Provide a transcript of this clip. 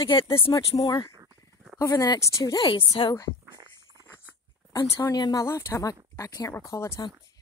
To get this much more over the next 2 days. So I'm telling you, in my lifetime, I can't recall a time.